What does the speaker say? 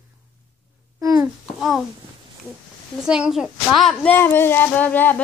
Oh. The things. Blah, blah, blah, blah, blah.